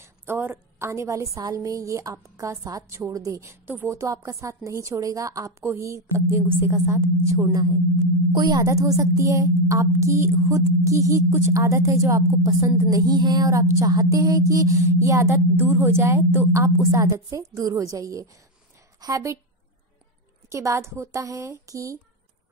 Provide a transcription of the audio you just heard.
और आने वाले साल में ये आपका साथ छोड़ दे, तो वो तो आपका साथ नहीं छोड़ेगा, आपको ही अपने गुस्से का साथ छोड़ना है। कोई आदत हो सकती है, आपकी खुद की ही कुछ आदत है जो आपको पसंद नहीं है और आप चाहते हैं कि ये आदत दूर हो जाए, तो आप उस आदत से दूर हो जाइए। हैबिट के बाद होता है कि।